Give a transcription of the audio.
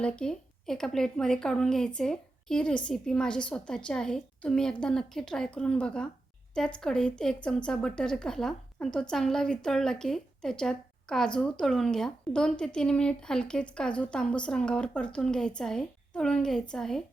की एका प्लेटमध्ये काढून घ्यायचे. ही रेसिपी माझी स्वतःची आहे, तुम्ही एकदा नक्की ट्राय करून बघा. त्याच कढईत 1 चमचा बटर घाला आणि तो चांगला वितळला की त्याच्यात काजू तळून घ्या. 2 ते 3 मिनिट हलकेच काजू तांबूस रंगावर परतून घ्यायचा आहे, तळून घ्यायचा आहे.